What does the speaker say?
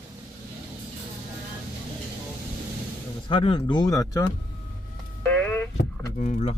사륜 low 났죠? 네. 그럼 올라가.